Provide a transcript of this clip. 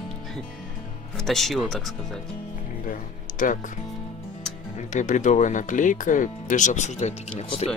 Втащила, так сказать. Да. Так. Это бредовая наклейка. Даже обсуждать таки неохота.